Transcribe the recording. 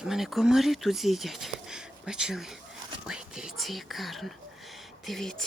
Мене комарі тут з'їдять. Бачили? Ой, дивіться, як гарно. Дивіться.